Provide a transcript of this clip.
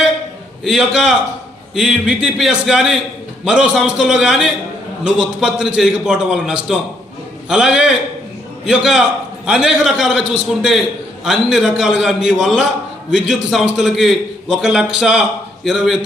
ఈ యొక్క ఈ విటిపిఎస్ కానీ మరో సంస్థల్లో కానీ నువ్వు ఉత్పత్తిని చేయకపోవటం వల్ల నష్టం. అలాగే ఈ యొక్క అనేక రకాలుగా చూసుకుంటే అన్ని రకాలుగా నీ వల్ల విద్యుత్ సంస్థలకి 1,20.